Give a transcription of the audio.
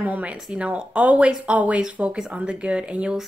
Moments, you know, always, always focus on the good, and you'll